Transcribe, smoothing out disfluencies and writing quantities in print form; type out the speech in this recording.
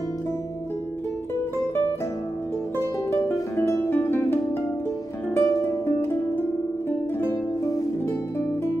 (no speech)